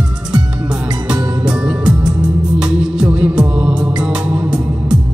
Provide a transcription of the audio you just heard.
Mà người đổi thay chối bỏ câu hẹn.